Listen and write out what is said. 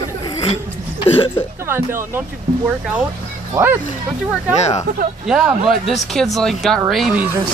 Come on, Dylan, don't you work out? What? Don't you work out? Yeah. Yeah, but this kid's like got rabies or